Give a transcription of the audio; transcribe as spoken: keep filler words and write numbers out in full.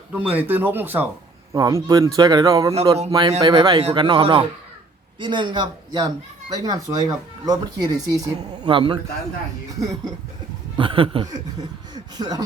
ทุกมื้อนี่ตื่นหกโมงเช้า อ๋อมันปืนสวยกันเลยเนาะมันรถไม่ไปไวๆกว่ากันเนาะครับเนาะ ที่หนึ่งครับย่านไปงานสวยครับรถมันขี่ได้สี่สิบ ครับมัน ตามทางอีก